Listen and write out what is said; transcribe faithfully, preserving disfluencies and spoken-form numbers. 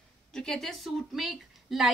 जो कहते हैं सूट में एक लाइट।